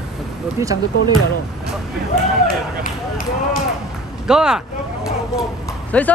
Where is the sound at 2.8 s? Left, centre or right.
Left.